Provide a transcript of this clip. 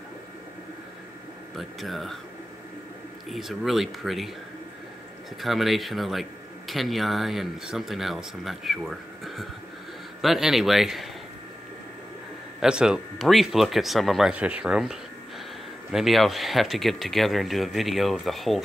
But he's a really pretty. It's a combination of like Kenyi and something else, I'm not sure. But anyway, that's a brief look at some of my fish room. Maybe I'll have to get together and do a video of the whole